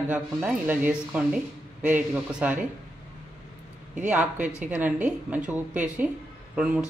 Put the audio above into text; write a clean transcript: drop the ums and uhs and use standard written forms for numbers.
కాకుండా ఇలా చేసుకోండి వెరైటీగా ఒకసారి. ఇది half KG chicken అండి. మంచిగా ఉప్పు వేసి 2-3.